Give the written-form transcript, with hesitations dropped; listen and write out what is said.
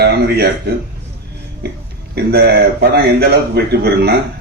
அனுமதியாக இருக்கு. இந்த படம் எந்த அளவுக்கு வெற்றி பெறும்னா,